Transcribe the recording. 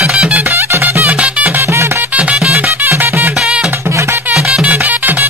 (no speech)